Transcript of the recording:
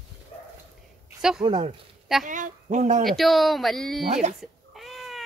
So ഏറ്റവും വലിയ piece.